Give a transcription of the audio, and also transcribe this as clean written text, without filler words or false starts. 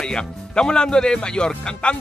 Estamos hablando de Mayor, cantando.